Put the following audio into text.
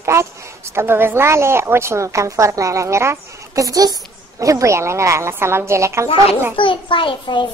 5, чтобы вы знали, очень комфортные номера. Да здесь любые номера на самом деле комфортные. Да, не стоит париться.